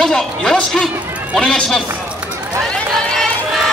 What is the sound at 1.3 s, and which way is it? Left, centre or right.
Speech, centre.